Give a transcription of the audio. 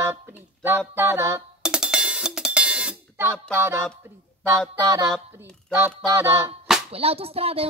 Quell'autostrada è